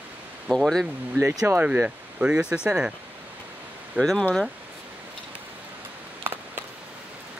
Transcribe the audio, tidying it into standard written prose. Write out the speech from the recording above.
Bak orada bir leke var bir de. Öyle göstersene. Gördün mü onu?